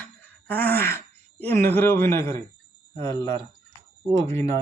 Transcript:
আহ, এমনি করে অভিনয় করে। আল্লাহর অভিনয়।